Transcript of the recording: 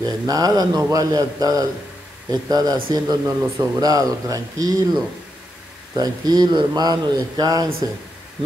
De nada nos vale estar haciéndonos los sobrados. Tranquilo, tranquilo, hermano, descanse.